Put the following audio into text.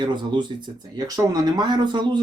Розгалузиться це. Якщо вона не має розгалузитися,